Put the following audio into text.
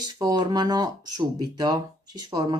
Sformano subito, si sforma.